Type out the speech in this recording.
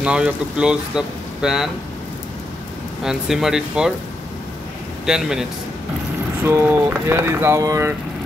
Now you have to close the pan and simmer it for 10 minutes. So here is our